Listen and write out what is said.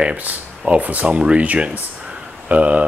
Maps of some regions.